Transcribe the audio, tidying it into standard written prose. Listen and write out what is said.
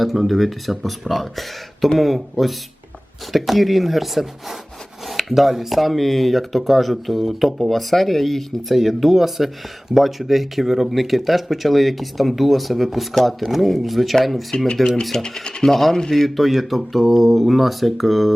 Дивитися по справі. Тому ось такі рінгерси. Далі, самі, як то кажуть, топова серія їхні, це є дуаси. Бачу, деякі виробники теж почали якісь там дуаси випускати. Ну, звичайно, всі ми дивимося на Англію, то є, тобто у нас як.